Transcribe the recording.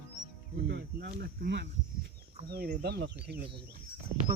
लावलं तुम्हाला. कसं होईल, दमलाच का खेकडे पकडून?